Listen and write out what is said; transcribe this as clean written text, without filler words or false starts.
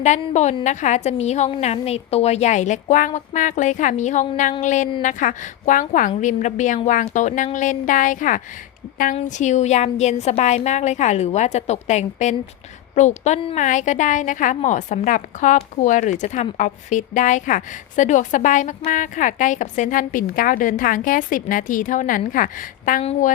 ด้านบนนะคะจะมีห้องน้ำในตัวใหญ่และกว้างมากๆเลยค่ะ มีห้องนั่งเล่นนะคะ กว้างขวางริมระเบียงวางโต๊ะนั่งเล่นได้ค่ะ นั่งชิลยามเย็นสบายมากเลยค่ะ หรือว่าจะตกแต่งเป็นปลูกต้นไม้ก็ได้นะคะ เหมาะสำหรับครอบครัวหรือจะทำออฟฟิศได้ค่ะ สะดวกสบายมากๆค่ะ ใกล้กับเซ็นทรัลปิ่นเกล้าเดินทางแค่ 10 นาทีเท่านั้นค่ะ ตั้งหัว